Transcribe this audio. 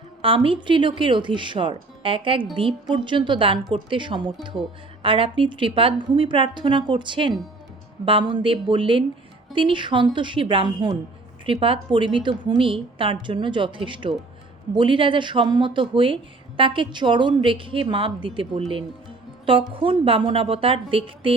আমি ত্রিলোকের অধীশ্বর, এক এক দ্বীপ পর্যন্ত দান করতে সমর্থ, আর আপনি ত্রিপাদ ভূমি প্রার্থনা করছেন? বামনদেব বললেন, তিনি সন্তোষী ব্রাহ্মণ, ত্রিপাদ পরিমিত ভূমি তাঁর জন্য যথেষ্ট। বলিরাজা সম্মত হয়ে তাকে চরণ রেখে মাপ দিতে বললেন। তখন বামনাবতার দেখতে।